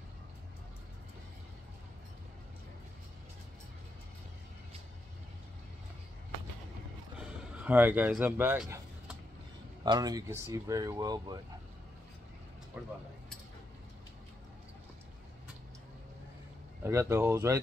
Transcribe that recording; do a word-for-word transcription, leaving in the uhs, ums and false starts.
All right, guys, I'm back. I don't know if you can see very well, but what about light? I got the holes right.